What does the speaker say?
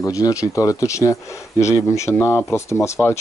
Godzinę, czyli teoretycznie, jeżeli bym się na prostym asfalcie